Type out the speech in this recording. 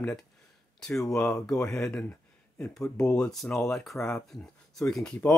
To go ahead and put bullets and all that crap, and so we can keep all.